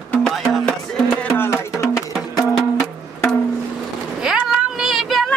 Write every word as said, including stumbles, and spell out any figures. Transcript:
माया हाँसेर लगाइदेऊ फेरिमा। हे लाउने बेला।